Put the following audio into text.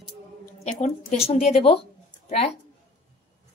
এখন বেসন দিয়ে দেব প্রায়।